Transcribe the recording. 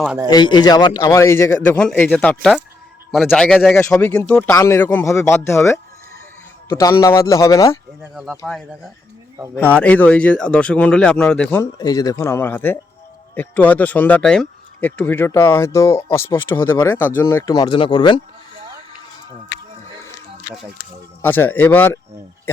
এই এই যে আবার আবার এই যে দেখুন, এই যে তারটা, মানে জায়গায় জায়গায় সবই কিন্তু টান এরকমভাবে বাঁধতে হবে, তো টান না বাঁধলে হবে না। আর এই তো এই যে দর্শক মণ্ডলী আপনারা দেখুন, এই যে দেখুন আমার হাতে, একটু হয়তো সন্ধ্যা টাইম, একটু ভিডিওটা হয়তো অস্পষ্ট হতে পারে, তার জন্য একটু মার্জনা করবেন। আচ্ছা, এবার।